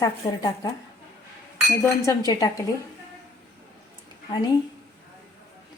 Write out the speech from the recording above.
साखर टाका. मी 2 चमचे टाकले आणि.